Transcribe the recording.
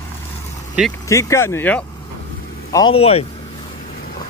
Keep cutting it, yep. All the way.